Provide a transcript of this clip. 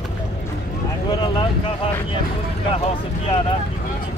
Agora lá o cavalinho é bom de carroça de arado de.